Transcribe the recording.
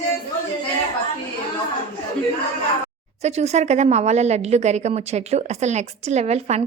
So చూసారు కదా మా వాళ్ళ లడ్లు గరిక ముచ్చట్లు, అసలు next level fun.